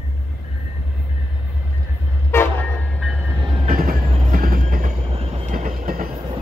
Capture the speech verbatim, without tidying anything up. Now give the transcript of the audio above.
(no speech)